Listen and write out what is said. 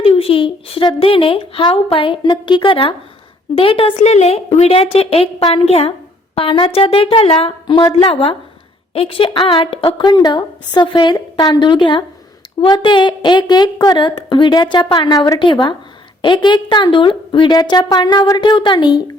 दिवशी श्रद्धेने हा उपाय नक्की करा. देठ असलेले विड्याचे एक पान घ्या. पानाच्या देठाला मध लावा. 108 अखंड सफेद तांदूळ घ्या व ते एक एक करत विड्याच्या पानावर ठेवा. एक एक तांदूळ विड्याच्या पानावर ठेवताना.